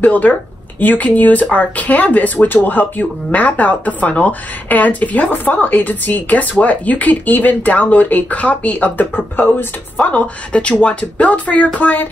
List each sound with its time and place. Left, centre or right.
0.0 s speech: left